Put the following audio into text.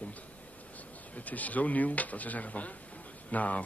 Het is zo nieuw dat ze zeggen van, nou,